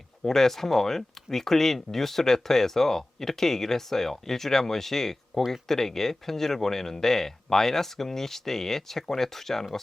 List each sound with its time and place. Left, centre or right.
0.2 s speech: centre